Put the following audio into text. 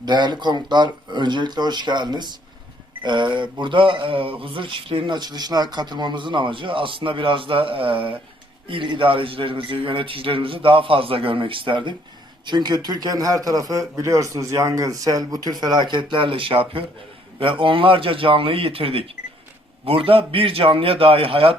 Değerli konuklar, öncelikle hoş geldiniz. Burada Huzur Çiftliği'nin açılışına katılmamızın amacı aslında biraz da il idarecilerimizi, yöneticilerimizi daha fazla görmek isterdim. Çünkü Türkiye'nin her tarafı biliyorsunuz yangın, sel, bu tür felaketlerle şey yapıyor ve onlarca canlıyı yitirdik. Burada bir canlıya dahi hayat